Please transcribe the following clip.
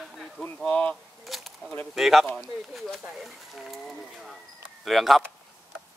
มีทุนพอ ก็เลยไป นี่ครับ ก่อน เหลืองครับ